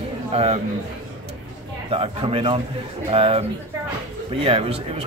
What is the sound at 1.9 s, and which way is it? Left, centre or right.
A man's voice, right.